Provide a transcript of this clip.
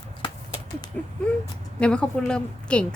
เดี๋ยวข้าวปุ้นเริ่มเก่ง